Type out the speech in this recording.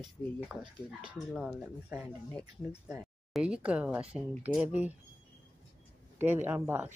This video because it's getting too long. Let me find the next new thing. Here you go. I seen Debbie Unbox.